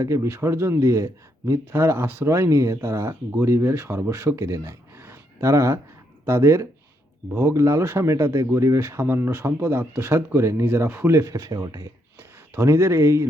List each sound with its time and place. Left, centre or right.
0.0 s a man's voice: right
5.0 s a sound: right
6.2 s a man's voice: right
12.5 s a man's voice: right